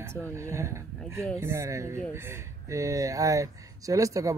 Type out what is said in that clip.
Own, yeah. I guess. You know what I mean? I guess. Yeah, all right. So let's talk about.